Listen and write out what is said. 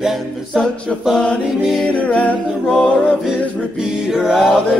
And there's such a funny meter and the roar of his repeater, how they